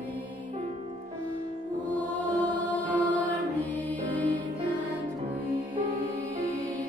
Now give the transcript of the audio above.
Warming and weeping.